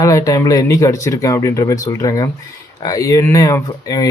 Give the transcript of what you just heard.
டைமில் என்னைக்கு அடிச்சிருக்கேன் அப்படின்ற மாதிரி சொல்கிறாங்க. என்ன?